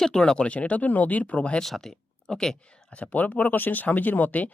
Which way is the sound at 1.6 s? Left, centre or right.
Centre.